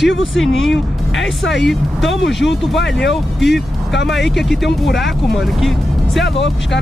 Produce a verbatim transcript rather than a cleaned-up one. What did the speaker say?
Ativa o sininho. É isso aí, tamo junto, valeu. E calma aí que aqui tem um buraco, mano, que cê é louco, os caras.